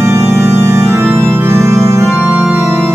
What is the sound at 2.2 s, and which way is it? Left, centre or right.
Organ, right.